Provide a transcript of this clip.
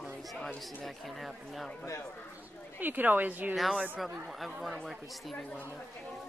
Obviously that can't happen now, but You could always use. Now I would want to work with Stevie Wonder.